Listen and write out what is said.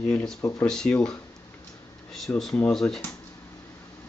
Владелец попросил все смазать.